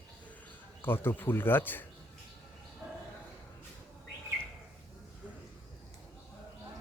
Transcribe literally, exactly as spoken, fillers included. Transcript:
কত ফুল গাছ।